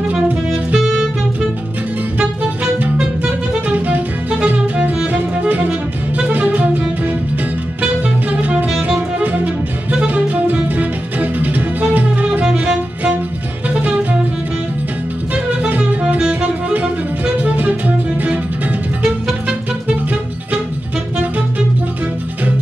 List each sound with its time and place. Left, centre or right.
3.0 s music: right
7.8 s music: right
12.4 s music: centre
13.7 s music: right
16.2 s music: centre
19.4 s music: right